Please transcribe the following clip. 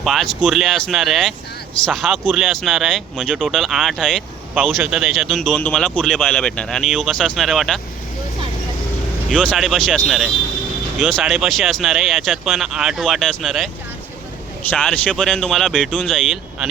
पाच कुर्ल्या असणार आहे, सहा कुर्ल्या असणार आहे, म्हणजे टोटल आठ आहेत. पाहू शकता, त्याच्यातून दोन तुम्हाला कुर्ले पाहायला भेटणार आहे. आणि यो कसा असणार आहे वाटा? यो 550 असणार आहे. यो 550 असणार आहे. याच्यात पण आठ वाटा असणार आहे. 400पर्यंत तुम्हाला भेटून जाईल. आणि.